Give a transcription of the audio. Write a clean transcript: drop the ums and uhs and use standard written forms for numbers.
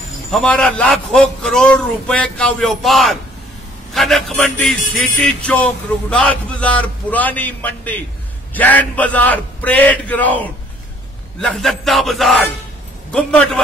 हमारा लाखों करोड़ रुपए का व्यापार कनक मंडी, सिटी चौक, रघुनाथ बाजार, पुरानी मंडी, जैन बाजार, परेड ग्राउंड, लखदत्ता बाजार, गुम्मट।